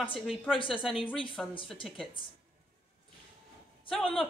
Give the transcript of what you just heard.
Automatically process any refunds for tickets. So on the